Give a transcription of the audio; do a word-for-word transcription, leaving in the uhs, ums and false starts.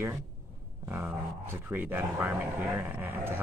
Here, um, to create that environment here and to help.